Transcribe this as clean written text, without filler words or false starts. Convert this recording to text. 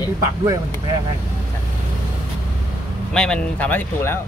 มีปักด้วยมันถึงแพงไง ไม่มัน310ถูกแล้ว